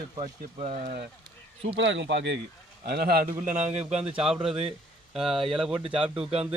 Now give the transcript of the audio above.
இப்போ சூப்பராக இருக்கும் பார்க்கறதுக்கு. அதனால் அதுக்குள்ளே நாங்கள் உட்காந்து சாப்பிட்றது, இலை போட்டு சாப்பிட்டு உட்காந்து.